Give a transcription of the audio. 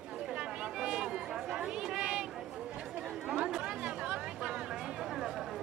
Caminen, caminen.